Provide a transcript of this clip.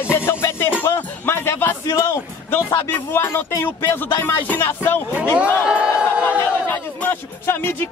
Esse é o Peter Pan, mas é vacilão. Não sabe voar, não tem o peso da imaginação. Irmão, essa panela eu já desmancho, chame de.